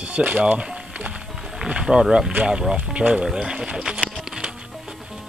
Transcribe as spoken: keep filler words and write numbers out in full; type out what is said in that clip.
To sit, y'all. Just start her up and drive her off the trailer there.